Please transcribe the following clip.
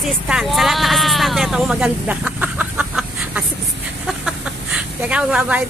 Assistant. Sa lahat ng assistant, itong maganda. Assistant. Teka, magbabayad.